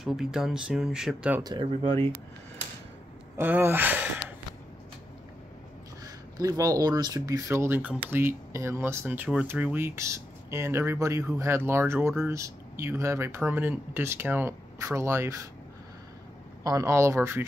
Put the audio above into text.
Will be done soon, shipped out to everybody. I believe all orders should be filled and complete in less than 2 or 3 weeks. And everybody who had large orders, you have a permanent discount for life on all of our future.